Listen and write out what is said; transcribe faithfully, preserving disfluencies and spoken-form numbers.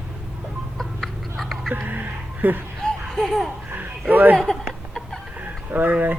เอาไป เอาไปไป.